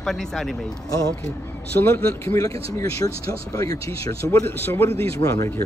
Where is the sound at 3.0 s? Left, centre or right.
Left.